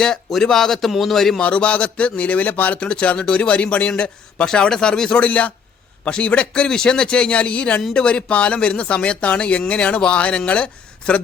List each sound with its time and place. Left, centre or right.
0.0 s a man's voice: centre
1.4 s speech: centre